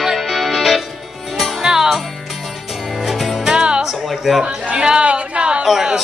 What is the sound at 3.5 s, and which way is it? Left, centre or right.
Music, right.